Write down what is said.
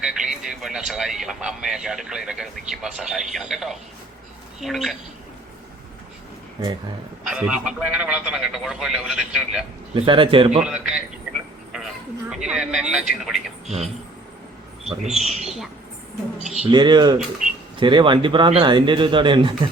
Clean ചെയ്യുമ്പോൾ എല്ലാം സഹായിക്കണം. അമ്മയൊക്കെ അടുക്കളയിലൊക്കെ നിൽക്കുമ്പോൾ സഹായിക്കണം കേട്ടോ. മിടുക്കൻ. അത് മക്കളെ അങ്ങനെ വളർത്തണം കേട്ടോ, കുഴപ്പമില്ല, ഒരു തെറ്റുമില്ല. ഇല്ല സാറേ, ചെറുപ്പം നിങ്ങളിതൊക്കെ കുഞ്ഞിലെ തന്നെ എല്ലാം ചെയ്ത് പഠിക്കണം. ആ പറഞ്ഞു. പുള്ളിയൊരു ചെറിയ വണ്ടി ഭ്രാന്തനാ, അതിന്റെ ഒരു ഇതോടെ ഉണ്ട്.